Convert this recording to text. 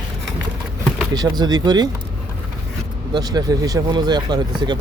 হিসাব যদি করি 10 লাখের হিসাব অনুযায়ী আপনার হইতেছে।